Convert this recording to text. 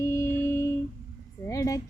चढ.